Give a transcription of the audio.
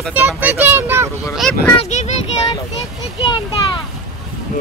त्यांना माहीत असतं ते बरोबर त्यांना. झेंडा.